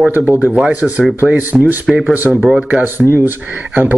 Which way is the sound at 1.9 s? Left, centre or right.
Centre.